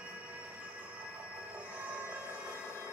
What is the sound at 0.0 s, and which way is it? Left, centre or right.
Train, right.